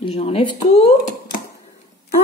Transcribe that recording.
J'enlève tout.